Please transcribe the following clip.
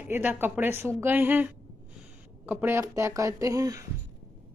इधर कपड़े सूख गए हैं, कपड़े अब तय करते हैं।